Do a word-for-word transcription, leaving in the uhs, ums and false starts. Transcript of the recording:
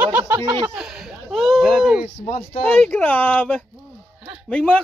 What is this? That is monster. Ay, grabe. May mga.